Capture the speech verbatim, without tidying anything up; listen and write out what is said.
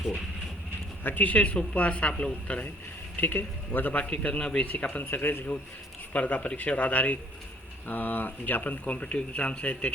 four. अतिशय सोपं असं आपलं उत्तर आहे. ठीक आहे. वजाबाकी करणं बेसिक आपण सगळेच घेऊ. स्पर्धा परीक्षेवर आधारित जे आपण कॉम्पिटेटिव्ह एक्झाम्स आहेत. त्याच्या.